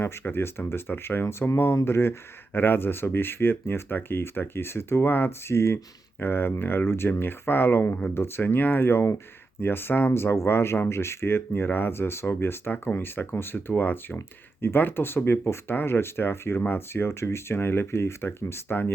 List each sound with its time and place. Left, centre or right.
0.0 s speech: left
5.5 s speech: left
10.1 s speech: left